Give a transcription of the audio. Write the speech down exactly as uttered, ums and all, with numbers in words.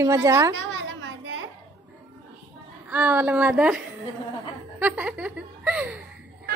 మజా వాళ్ళ మదర్. వాళ్ళ మదర్.